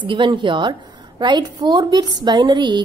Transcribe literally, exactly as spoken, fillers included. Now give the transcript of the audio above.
Given here, write four bits binary.